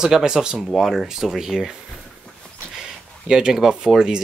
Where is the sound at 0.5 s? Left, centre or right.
Centre.